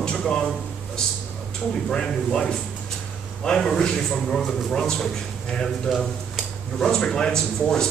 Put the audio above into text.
Took on a totally brand new life. I'm originally from northern New Brunswick, and New Brunswick Lands and Forest